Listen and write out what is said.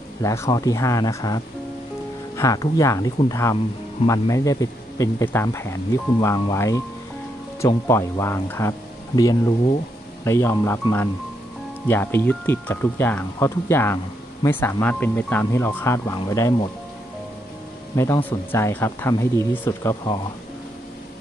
และข้อที่ 5 นะครับ หากทุกอย่างที่คุณทำมันไม่ได้เป็นไปตามแผนที่คุณวางไว้ จงปล่อยวางครับ เรียนรู้และยอมรับมัน อย่าไปยึดติดกับทุกอย่าง เพราะทุกอย่างไม่สามารถเป็นไปตามที่เราคาดหวังไว้ได้หมด ไม่ต้องสนใจครับทำให้ดีที่สุดก็พอ